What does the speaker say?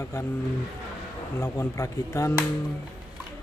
Akan melakukan perakitan.